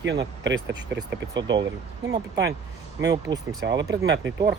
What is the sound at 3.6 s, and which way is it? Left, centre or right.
Speech, right.